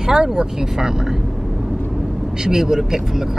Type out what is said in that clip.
Hardworking farmer should be able to pick from the crop.